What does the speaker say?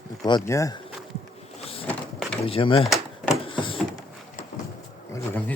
Dokładnie. Wejdziemy.